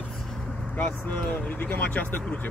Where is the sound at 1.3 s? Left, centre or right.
Left.